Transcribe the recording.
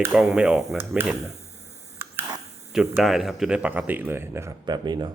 กล้องไม่ออกนะ ไม่เห็นนะ จุดได้นะครับ จุดได้ปกติเลยนะครับ แบบนี้เนาะ